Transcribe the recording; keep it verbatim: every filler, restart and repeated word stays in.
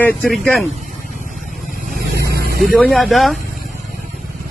Cerigen. Videonya ada.